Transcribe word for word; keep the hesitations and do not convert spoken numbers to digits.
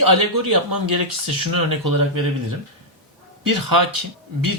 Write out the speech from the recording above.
Alegori yapmam gerekirse şunu örnek olarak verebilirim. Bir hakim bir